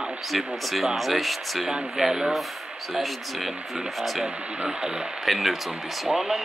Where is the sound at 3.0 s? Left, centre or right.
Centre.